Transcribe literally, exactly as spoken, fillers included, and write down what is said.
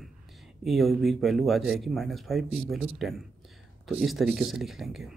ए और बी की वैल्यू आ जाएगी minus five, B की वैल्यू टेन। तो इस तरीके से लिख लेंगे।